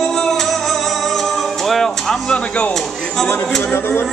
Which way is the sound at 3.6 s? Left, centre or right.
Left.